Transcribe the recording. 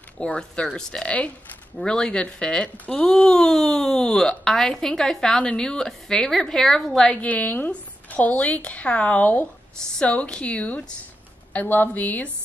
or Thursday. Really good fit. Ooh, I think I found a new favorite pair of leggings. Holy cow, so cute. I love these.